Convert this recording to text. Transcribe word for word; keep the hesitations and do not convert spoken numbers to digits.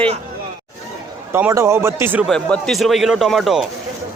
Tomato भाव बत्तीस रुपये, बत्तीस रुपये किलो टोमॅटो.